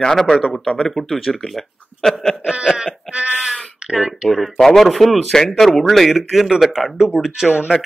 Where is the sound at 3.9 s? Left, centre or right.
Centre.